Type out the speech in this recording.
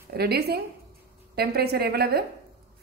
Reducing temperature எவ்வளவு?